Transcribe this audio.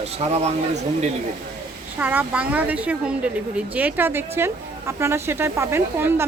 সারা Bangladesh home delivery. সারা বাংলাদেশে home delivery. যেটা দেখছেন আপনারা সেটাই পাবেন কম দামে।